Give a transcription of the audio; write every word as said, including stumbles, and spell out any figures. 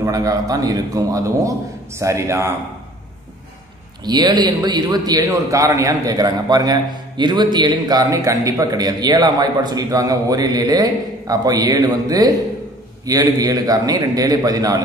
மடங்காகத்தான் இருக்கும். அதுவும் சரிதான். ஏழு என்பது இருபத்தி ஏழின் ஒரு காரணியான்னு கேட்குறாங்க. பாருங்க, இருபத்தி ஏழின் காரணி கண்டிப்பாக கிடையாது. ஏழாம் வாய்ப்பாடு சொல்லிட்டு வாங்க, ஓர் ஏழு ஏழு, அப்போ ஏழு வந்து ஏழுக்கு ஏழு காரணி, ரெண்டு ஏழு பதினாலு.